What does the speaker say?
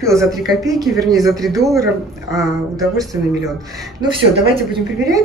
Купила за 3 копейки, вернее за 3 доллара, а удовольствие на миллион. Ну все, давайте будем примерять.